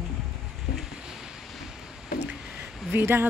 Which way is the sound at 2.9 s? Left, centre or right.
Right.